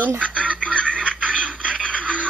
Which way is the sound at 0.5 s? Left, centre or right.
Left.